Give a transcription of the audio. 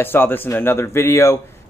I saw this in another video.